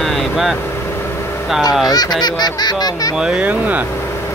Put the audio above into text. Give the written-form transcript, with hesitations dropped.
2, 3. Trời, xây qua có một miếng à.